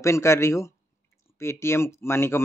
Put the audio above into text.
Open कर रही हूँ पेटीएम मनी को।